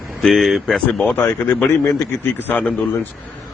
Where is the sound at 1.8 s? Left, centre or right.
Left.